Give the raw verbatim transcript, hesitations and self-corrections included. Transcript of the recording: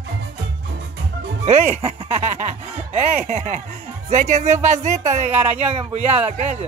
¡Ey! ¡Ey! Se echen su pasito de garañón embullado aquello.